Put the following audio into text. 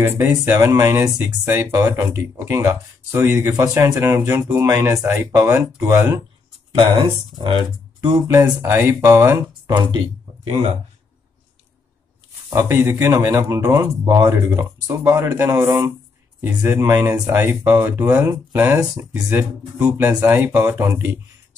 By 7 minus 6i power 20, ஓகேங்களா? So இதுக்கு first answer என்ன முடிச்சோம்? 2 minus I power 12 plus 2 plus I power 20, ஓகேங்களா? அப்போ இதுக்கு நம்ம என்ன பண்ணுறோம்? பார் எடுக்கிறோம். ஸோ பார் எடுத்து என்ன வரும்? Z minus I power 12 plus z 2 plus I power 20.